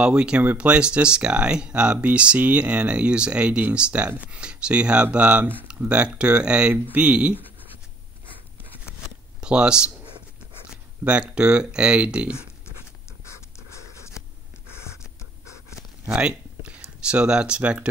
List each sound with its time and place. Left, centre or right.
0.0 s speech: centre
9.4 s speech: centre
11.1 s speech: centre
16.1 s speech: centre